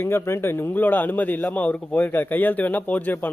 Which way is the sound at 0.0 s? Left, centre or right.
Left.